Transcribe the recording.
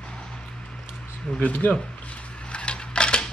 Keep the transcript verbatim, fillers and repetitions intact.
So we're good to go.